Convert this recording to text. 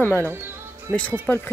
Mal, hein. Mais je trouve pas le prix.